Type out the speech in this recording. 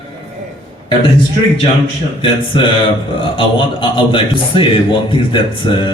At the historic junction, that's I would like to say one thing that.